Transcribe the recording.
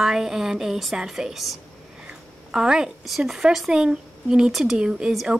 And a sad face. Alright, so the first thing you need to do is open